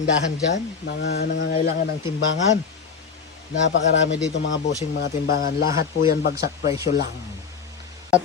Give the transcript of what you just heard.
Tindahan dyan, mga nangangailangan ng timbangan. Napakarami dito mga bossing mga timbangan. Lahat po yan bagsak presyo lang. At